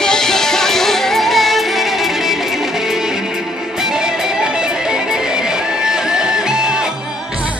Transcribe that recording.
Church, are you ready?